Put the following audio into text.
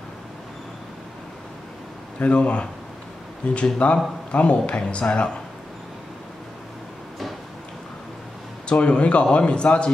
睇到嘛？完全打磨平晒啦。再用呢個海綿砂紙。